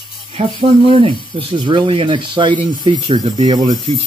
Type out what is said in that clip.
Have fun learning. This is really an exciting feature to be able to teach.